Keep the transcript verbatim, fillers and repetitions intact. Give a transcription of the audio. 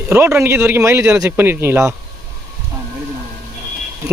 Road running இது வரைக்கும் mileage எதனா செக் பண்ணியிருக்கீங்களா? ஆ, மைலேஜ்.